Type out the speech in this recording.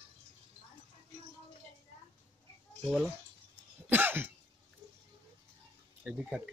वो वाला ये भी कट।